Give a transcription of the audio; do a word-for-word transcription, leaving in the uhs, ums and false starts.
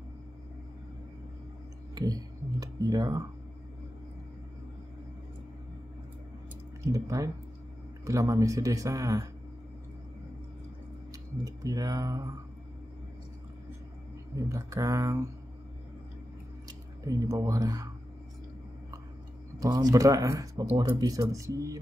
Okey, ini tepi dah. Ini depan. Tepi lama Mercedes lah. Ini tepi dah. Ini belakang. Dan ini bawah dah. Apa berat lah sebab bawah dah bisa besi.